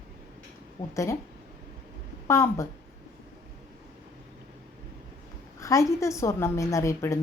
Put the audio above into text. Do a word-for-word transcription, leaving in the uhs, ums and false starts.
ഉത്തരം പാമ്പ്. ഹരിത സ്വർണം എന്നറിയപ്പെടുന്ന.